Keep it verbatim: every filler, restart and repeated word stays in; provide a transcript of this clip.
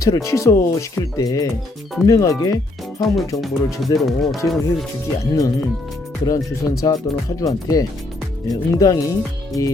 하차를 취소시킬 때 분명하게 화물 정보를 제대로 제공해 주지 않는 그런 주선사 또는 화주한테 예, 응당히 이.